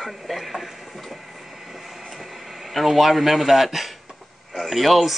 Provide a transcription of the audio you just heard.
I don't know why I remember that. Adios.